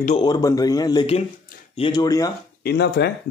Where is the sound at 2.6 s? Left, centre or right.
Left.